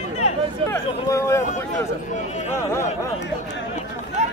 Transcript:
Ayağını koyup. Ha.